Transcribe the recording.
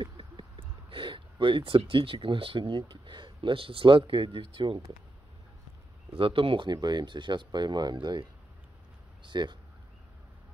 Боится птичек наша Ники. Наша сладкая девчонка. Зато мух не боимся. Сейчас поймаем, да, их? Всех.